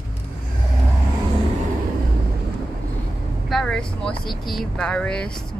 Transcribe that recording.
Very small city, very small.